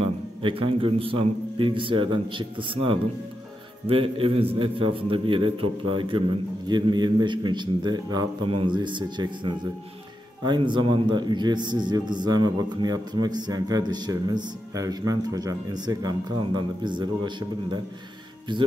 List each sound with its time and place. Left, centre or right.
0.0 s a man's voice: right